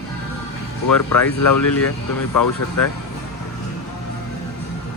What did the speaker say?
वर प्राईज लावलेली आहे, तुम्ही पाहू शकताय.